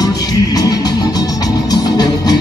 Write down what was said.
Ключи.